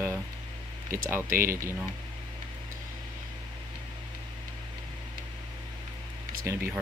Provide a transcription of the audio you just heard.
gets outdated, you know. It's gonna be hard.